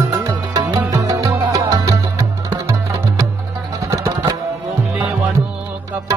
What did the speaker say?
گوں لیونو کفن۔